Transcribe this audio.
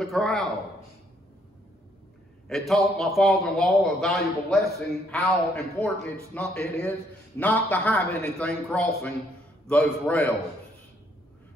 The crowds. It taught my father-in-law a valuable lesson how important it is not to have anything crossing those rails.